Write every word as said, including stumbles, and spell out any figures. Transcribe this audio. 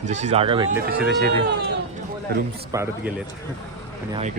जशी जागा भेटली तसे तसे ते रूम्स पाडत गेलेत. आणि हा इकडे.